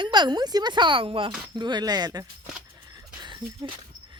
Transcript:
มึงเบิ่ง มึงสิมาส่องบ่ ดูให้แลเลย